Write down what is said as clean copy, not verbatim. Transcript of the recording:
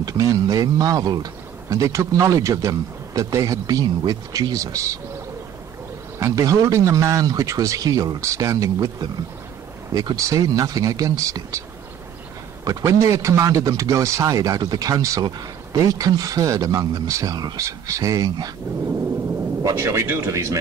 Men, they marveled, and they took knowledge of them, that they had been with Jesus. And beholding the man which was healed standing with them, they could say nothing against it. But when they had commanded them to go aside out of the council, they conferred among themselves, saying, What shall we do to these men?